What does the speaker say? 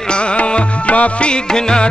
آواں، معافی گھناں۔